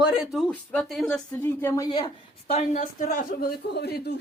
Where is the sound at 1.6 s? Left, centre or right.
Centre.